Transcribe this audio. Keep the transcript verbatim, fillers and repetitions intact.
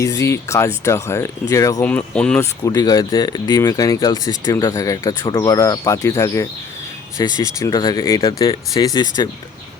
Easy কাজটা হয়। যেরকম অন্য স্কুটি গাড়িতে ডি মেকানিক্যাল সিস্টেমটা থাকে, একটা ছোটো পাড়া পাতি থাকে, সেই সিস্টেমটা থাকে, এটাতে সেই সিস্টেম।